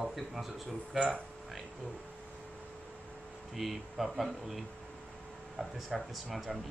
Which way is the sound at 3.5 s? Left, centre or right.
Centre.